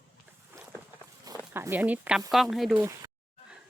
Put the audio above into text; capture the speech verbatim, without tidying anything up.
ค่ะ เดี๋ยวนี้กลับกล้องให้ดู